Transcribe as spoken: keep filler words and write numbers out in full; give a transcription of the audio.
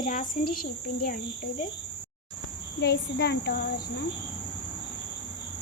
ഗ്രാസിന്റെ ഷേപ്പിന്റെ ആണ് കേട്ടോ ഇത്. ഗൈസ്, ഇതാണ് കേട്ടോ ഒരെണ്ണം.